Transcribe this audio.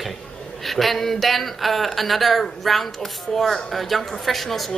Okay. Great. And then another round of 4 young professionals will.